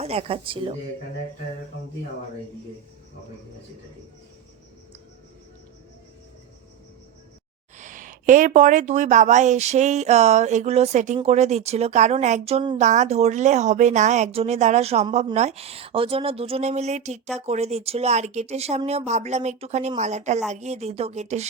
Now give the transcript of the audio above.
দেখাচ্ছিল। এখানে একটা এরকম দিই, আবার এইদিকে হবে কিনা সেটা দেখছি। এরপরে দুই বাবা এসেই এগুলো সেটিং করে দিচ্ছিল, কারণ একজন না ধরলে হবে না, একজনের দ্বারা সম্ভব নয়, ওই জন্য দুজনে মিলেই ঠিকঠাক করে দিচ্ছিল। আর গেটের সামনেও ভাবলাম একটুখানি মালাটা লাগিয়ে দিই, তো গেটের।